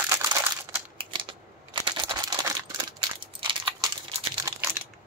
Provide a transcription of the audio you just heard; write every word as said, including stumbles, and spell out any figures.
(no speech)